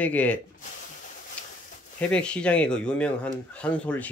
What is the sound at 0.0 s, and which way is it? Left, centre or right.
Speech, centre.